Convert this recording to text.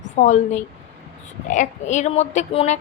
ফল নেই। এর মধ্যে কোন।